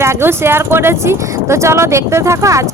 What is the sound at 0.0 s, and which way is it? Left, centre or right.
Speech, right.